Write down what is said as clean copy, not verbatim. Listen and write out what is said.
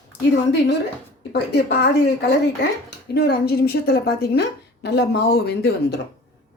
இது வந்து இன்னொரு இப்போ இது பாதி கலரிட்டேன். இன்னொரு 5 நிமிஷத்தில் பார்த்தீங்கன்னா நல்லா மாவு வெந்து வந்துடும்.